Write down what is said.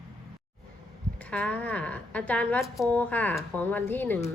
ค่ะ อาจารย์วัดโพค่ะ ของวันที่1